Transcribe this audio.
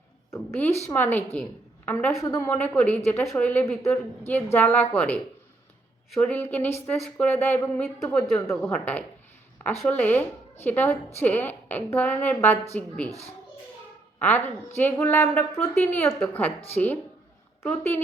তো বিষ মানে কি? আমরা শুধু মনে করি যেটা শরীরের ভিতর গিয়ে জ্বালা করে, শরীরকে নিস্তেজ করে দেয় এবং মৃত্যু পর্যন্ত ঘটায়। আসলে সেটা হচ্ছে এক ধরনের বাহ্যিক বিষ। আর যেগুলো আমরা প্রতিনিয়ত খাচ্ছি,